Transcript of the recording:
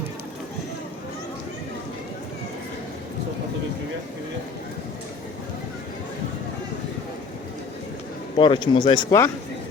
Поруч музей скла.